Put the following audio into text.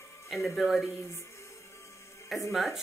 and abilities as much.